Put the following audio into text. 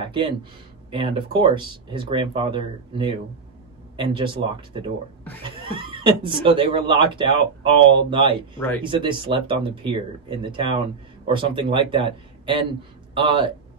Back in. And of course, his grandfather knew and just locked the door. So they were locked out all night. Right. He said they slept on the pier in the town or something like that. And